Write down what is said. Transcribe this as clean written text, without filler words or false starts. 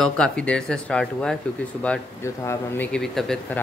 काफ़ी देर से स्टार्ट हुआ है क्योंकि सुबह जो था मम्मी की भी तबीयत ख़राब।